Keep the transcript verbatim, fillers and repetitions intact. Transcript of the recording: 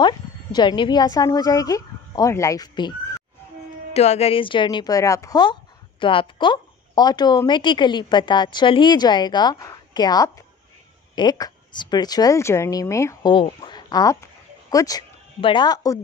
और जर्नी भी आसान हो जाएगी और लाइफ भी। तो अगर इस जर्नी पर आप हो तो आपको ऑटोमेटिकली पता चल ही जाएगा कि आप एक स्पिरिचुअल जर्नी में हो, आप कुछ बड़ा।